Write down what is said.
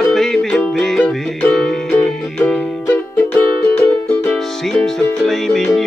Baby, baby, seems the flame in you.